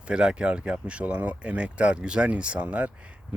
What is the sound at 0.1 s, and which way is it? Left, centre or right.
Speech, centre.